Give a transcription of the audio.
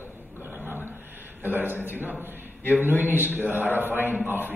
Գարանանը նկարեցին ֆիլմը, եւ նույնիսկ հարավային։